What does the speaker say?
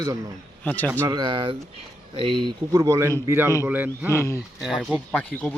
জন্য। আচ্ছা। আপনার এই কুকুর বলেন, বিড়াল বলেন, হ্যাঁ, পাখি, কবুতর।